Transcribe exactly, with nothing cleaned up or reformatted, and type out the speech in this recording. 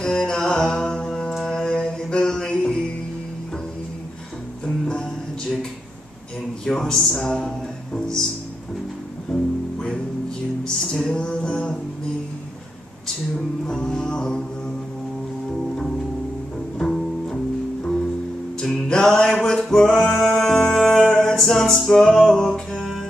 Can I believe the magic in your sighs? Will you still love me tomorrow? Tonight with words unspoken.